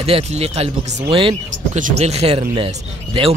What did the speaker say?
اللي قلبك زوين وكتبغي الخير الناس. دعيو.